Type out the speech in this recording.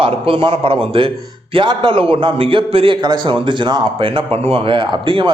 அற்புதமான படம் வந்து தியேட்டரில் ஓடினா மிகப்பெரிய கலெக்ஷன் வந்துச்சுன்னா அப்போ என்ன பண்ணுவாங்க அப்படிங்கிற.